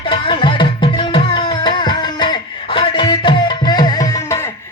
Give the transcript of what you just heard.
கானகத்தில் நானே அடித்தேனே.